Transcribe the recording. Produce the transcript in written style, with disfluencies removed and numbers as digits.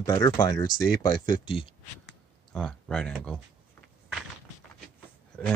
Betterfinder. It's the 8x50 right angle.